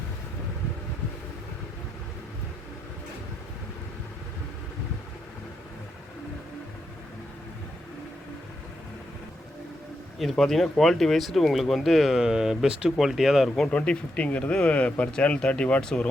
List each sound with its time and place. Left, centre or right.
10.2 s speech: centre
13.7 s speech: centre